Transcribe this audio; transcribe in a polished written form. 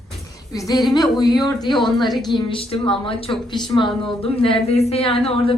Üzerime uyuyor diye onları giymiştim ama çok pişman oldum. Neredeyse yani orada.